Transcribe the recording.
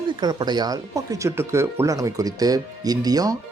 கடற்படையால் துப்பாக்கிச் சூட்டுக்கு உள்ளானமை குறித்து இந்தியா